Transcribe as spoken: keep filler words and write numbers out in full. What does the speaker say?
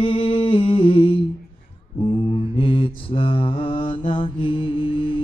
उणेच नाही.